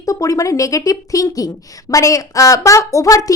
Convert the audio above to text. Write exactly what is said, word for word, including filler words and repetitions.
পরিমাণে negative thinking, মানে বা ওভার।